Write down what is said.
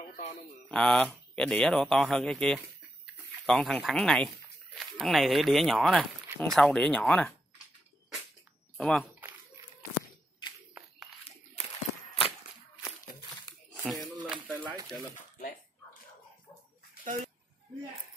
Cái đĩa đồ to hơn cái kia. Còn thằng thẳng này thì đĩa nhỏ nè, thằng sau đĩa nhỏ nè, đúng không? Xe nó lên tay lái trợ lực.